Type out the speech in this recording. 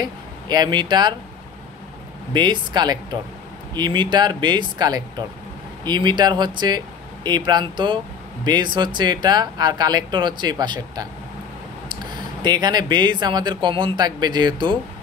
Emitter base collector, emitter base collector. Emitter হচ্ছে এই প্রান্ত, বেস হচ্ছে এটা, আর কালেক্টর হচ্ছে এই পাশেরটা। তো এখানে বেস আমাদের কমন থাকবে যেহেতু।